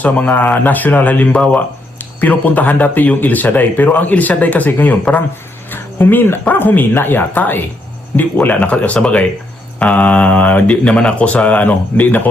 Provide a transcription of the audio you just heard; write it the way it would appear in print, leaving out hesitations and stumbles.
Sa mga national halimbawa, pinupuntahan dati yung El Shaddai. Pero ang El Shaddai kasi ngayon, parang humina yata eh. Hindi, wala na sa bagay. Di naman ako sa ano, di na ako.